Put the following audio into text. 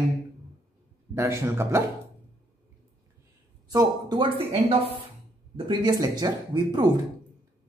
Directional coupler. So towards the end of the previous lecture, we proved